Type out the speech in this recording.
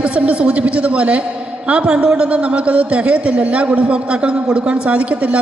President സൂചിപ്പിച്ചതുപോലെ ആ fund കൊണ്ടൊന്നും നമുക്കത് തികയത്തില്ല, എല്ലാ ഗുണഭോക്താക്കൾക്കും കൊടുക്കാൻ സാധിക്കത്തില്ല.